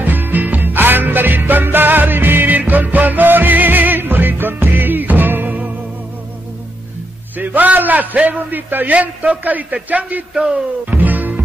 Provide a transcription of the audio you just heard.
Andarito, andar y vivir con tu amor y morir contigo. Se va la segundita bien tocadita, changuito.